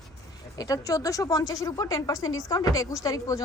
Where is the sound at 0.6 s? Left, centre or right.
Centre.